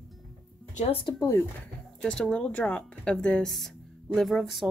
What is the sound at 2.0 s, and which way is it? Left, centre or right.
A woman's voice, centre.